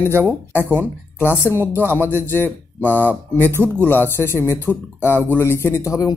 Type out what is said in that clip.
যাব। এখন ক্লাসের মধ্যে আমাদের যে মেথডগুলো আছে সেই মেথডগুলো লিখে নিতে হবে এবং